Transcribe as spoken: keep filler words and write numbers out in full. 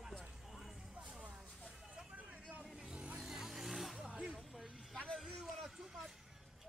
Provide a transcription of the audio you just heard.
Lale wi wala cuma.